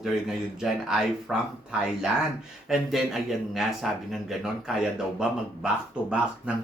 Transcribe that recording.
Ngayon dyan ay from Thailand. And then, ayan nga, sabi ng ganon, kaya daw ba mag back to back ng